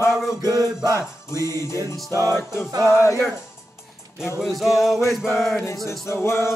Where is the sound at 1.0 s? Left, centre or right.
Left.